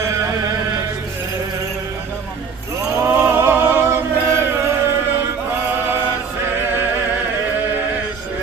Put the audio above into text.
Doamne, păzește!